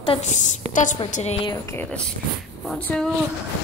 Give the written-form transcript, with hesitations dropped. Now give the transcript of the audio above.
That's for today. Okay, let's go to.